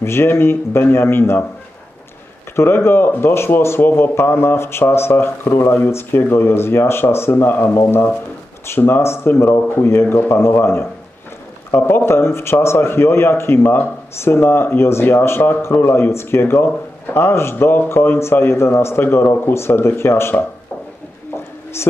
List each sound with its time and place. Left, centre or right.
0.0 s a man's voice: left
2.5 s a man's voice: left
21.8 s a man's voice: left